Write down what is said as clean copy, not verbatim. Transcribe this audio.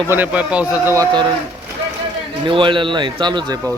पण हे पावसाचं वातावरण निवळलेलं नाही, चालूच आहे पाऊस.